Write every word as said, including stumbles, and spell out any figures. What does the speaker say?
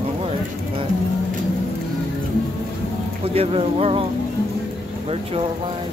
Work, but we'll give it a whirl. Virtual line.